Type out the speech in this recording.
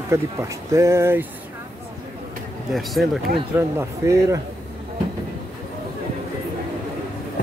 De pastéis. Descendo aqui, entrando na feira.